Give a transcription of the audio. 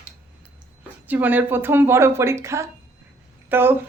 জীবনের প্রথম বড় পরীক্ষা। তো।